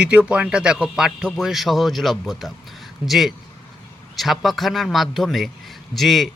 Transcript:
দ্বিতীয় পয়েন্টটা দেখো, পাঠ্য বইয়ের সহজলভ্যতা, যে ছাপাখানার মাধ্যমে যে